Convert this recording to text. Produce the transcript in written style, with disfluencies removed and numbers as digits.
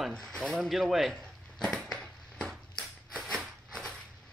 Don't let him get away.